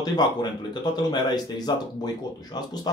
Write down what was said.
Împotriva curentului, că toată lumea era isterizată cu boicotul. Și eu am spus,